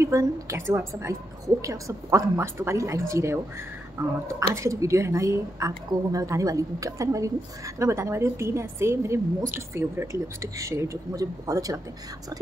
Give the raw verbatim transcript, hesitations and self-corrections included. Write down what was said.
Everyone, कैसे हो आप सब? I hope कि आप सब बहुत मस्त वाली लाइफ जी रहे हो। तो आज का जो वीडियो है ना, ये आपको मैं बताने वाली हूँ, क्या बताने वाली हूँ, तो मैं बताने वाली हूँ तीन ऐसे मेरे most favourite lipstick shade जो कि मुझे बहुत अच्छे लगते हैं। साथ ही।